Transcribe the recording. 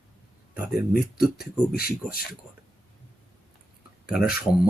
তাদের মৃত্যুর থেকেও বেশি কষ্টকর। কেন সম্মান।